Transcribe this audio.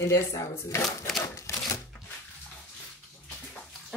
And that's sour too.